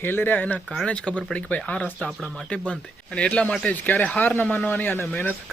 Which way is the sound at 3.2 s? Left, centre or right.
Centre.